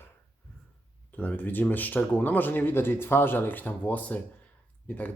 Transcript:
Tu nawet widzimy szczegół, no może nie widać jej twarzy, ale jakieś tam włosy i tak.